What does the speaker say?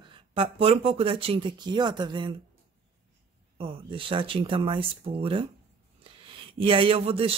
Pôr um pouco da tinta aqui, ó, tá vendo? Ó, deixar a tinta mais pura. E aí, eu vou deixar.